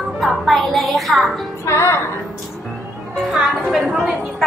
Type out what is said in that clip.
ต่อไปเลยค่ะ ค่ะ นะคะนี่จะเป็นห้องเรียนกีตา